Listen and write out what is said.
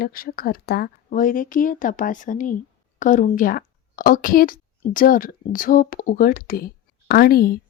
लक्ष करता वैद्यकीय तपासणी करून घ्या. अखेर जर झोप उघडते आणि.